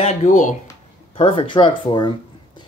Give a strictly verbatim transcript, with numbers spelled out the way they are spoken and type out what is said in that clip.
Ghoul. Perfect truck for him.